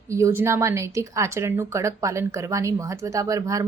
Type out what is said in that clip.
યોજનામાં નૈતિક આચરણનું કડક પાલન કરવાની મહત્વતા પર ભાર.